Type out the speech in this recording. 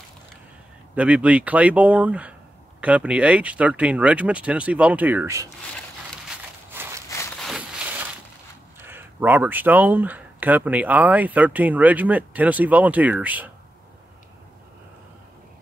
W.B. Claiborne, Company H, 13 Regiments, Tennessee Volunteers. Robert Stone, Company I, 13 Regiment, Tennessee Volunteers.